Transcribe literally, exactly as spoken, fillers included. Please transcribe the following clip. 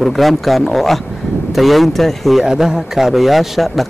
Programkan oo ah tayeynta hay-adaha kaabayaasha.